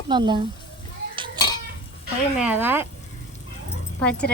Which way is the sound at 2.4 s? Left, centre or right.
Centre.